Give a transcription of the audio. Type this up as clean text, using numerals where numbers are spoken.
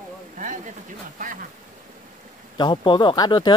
Cov hauv paus tuaj qab dua tiag.